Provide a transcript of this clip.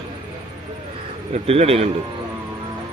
8-ന്റെ ഇടയിലുണ്ട്.